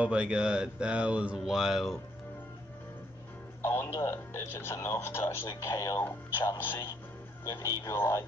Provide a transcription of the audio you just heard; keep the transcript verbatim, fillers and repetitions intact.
Oh my god, that was wild. I wonder if it's enough to actually K O Chansey with Eviolite.